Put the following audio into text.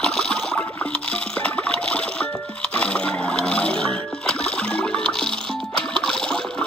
(no speech)